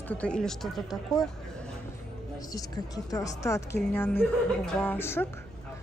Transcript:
Что-то или что-то такое. Здесь какие-то остатки льняных рубашек.